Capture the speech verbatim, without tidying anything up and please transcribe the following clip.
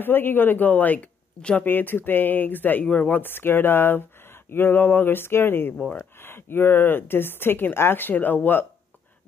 I feel like you're gonna go like jumping into things that you were once scared of. You're no longer scared anymore. You're just taking action of what